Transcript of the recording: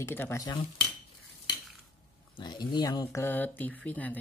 Kita pasang. Nah, ini yang ke TV nanti.